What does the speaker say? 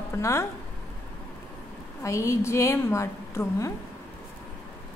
அப்படின்னா ஐஜே மற்றும்.